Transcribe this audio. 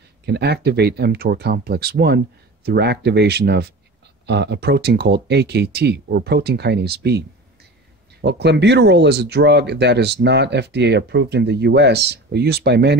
can activate mTOR complex 1 through activation of a protein called AKT, or protein kinase B. Well, clenbuterol is a drug that is not FDA approved in the US, but used by many.